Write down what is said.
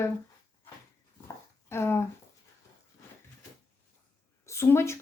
Сумочка.